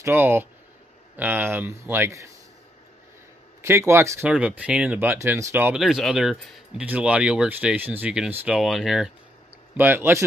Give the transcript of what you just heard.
Install, like Cakewalk's sort of a pain in the butt to install, but there's other digital audio workstations you can install on here. But let's